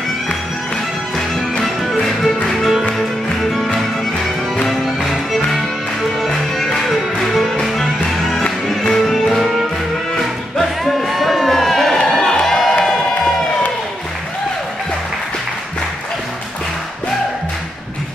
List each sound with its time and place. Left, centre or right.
1.6 s music: centre
10.6 s a sound: centre
12.8 s music: centre